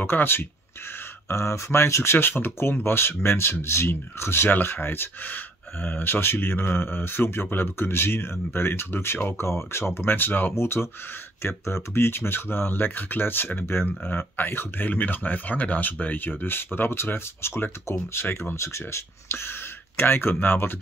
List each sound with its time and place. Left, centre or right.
0.0 s speech: left
1.3 s speech: left
2.1 s speech: left